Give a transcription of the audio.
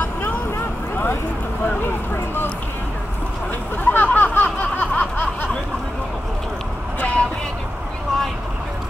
No, not really. I think the We have pretty low standards. I think the you had to rebuild the whole fireplace. Yeah, we had to reline the fireplace.